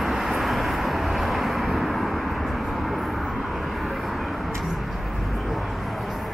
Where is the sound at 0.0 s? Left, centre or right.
Centre.